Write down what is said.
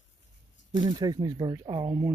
We've been chasing these birds all morning.